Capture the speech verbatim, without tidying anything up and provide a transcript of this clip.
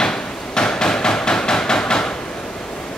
(no speech)